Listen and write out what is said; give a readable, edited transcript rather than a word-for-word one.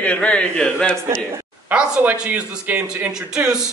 Good, very good. That's the game. I also like to use this game to introduce